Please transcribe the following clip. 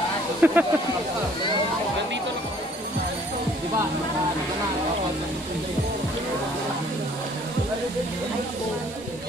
Nandito na. Di ba?